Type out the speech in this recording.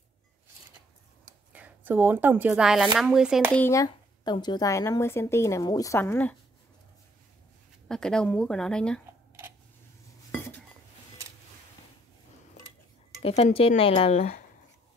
Số 4 tổng chiều dài là 50 cm nhá. Tổng chiều dài 50 cm này, mũi xoắn này. Và cái đầu mũi của nó đây nhá. Cái phần trên này là.